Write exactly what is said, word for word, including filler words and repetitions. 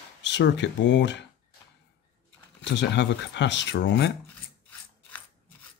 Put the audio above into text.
Circuit board. Does it have a capacitor on it?